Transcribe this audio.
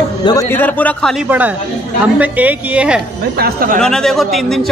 देखो इधर पूरा खाली पड़ा है, हम पे एक ये है। इन्होंने देखो 3 दिन।